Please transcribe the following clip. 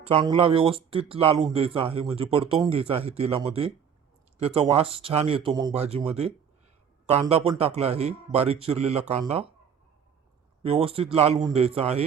चांगला व्यवस्थित लाल होऊन द्यायचा आहे, म्हणजे परतवून घ्यायचा आहे तेलामध्ये. त्याचा वास छान येतो मग भाजीमध्ये. कांदा पण टाकला आहे, बारीक चिरलेला कांदा व्यवस्थित लाल होऊन द्यायचा आहे.